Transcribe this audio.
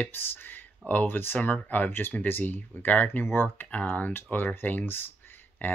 Tips over the summer. I've just been busy with gardening work and other things.